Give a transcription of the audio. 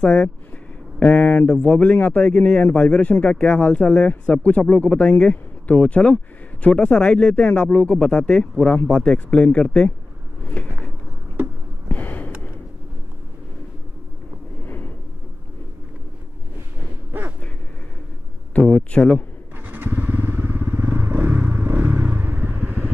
है and wobbling आता है कि नहीं एंड वाइब्रेशन का क्या हालचाल है, सब कुछ आप लोगों को बताएंगे। तो चलो छोटा सा राइड लेते हैं एंड आप लोगों को बताते, पूरा बातें एक्सप्लेन करते। तो चलो।